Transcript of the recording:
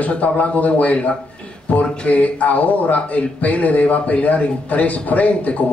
Eso está hablando de huelga, porque ahora el PLD va a pelear en tres frentes, como